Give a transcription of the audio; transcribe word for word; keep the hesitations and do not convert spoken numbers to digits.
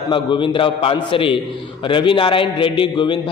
Govindrao Pansare, Ravinarayan Reddy, Govind.